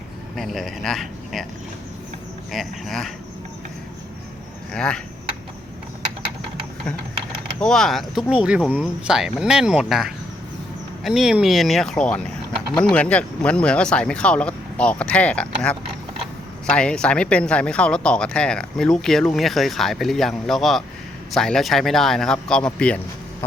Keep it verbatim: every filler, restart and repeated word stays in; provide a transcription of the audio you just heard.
แน่นเลยนะเนี่ย เนี่ยนะ นะ เพราะว่าทุกลูกที่ผมใส่มันแน่นหมดนะ อันนี้มีอันเนี้ยคลอนเนี่ยนะมันเหมือนจะเหมือนเหมือนก็ใส่ไม่เข้าแล้วก็ต่อกระแทกอะนะครับ ใส่ใส่ไม่เป็นใส่ไม่เข้าแล้วต่อกระแทกอะไม่รู้เกียร์ลูกนี้เคยขายไปหรือยัง แล้วก็ใส่แล้วใช้ไม่ได้นะครับ ก็เอามาเปลี่ยน